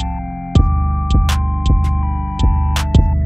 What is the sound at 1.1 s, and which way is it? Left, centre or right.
Music, centre.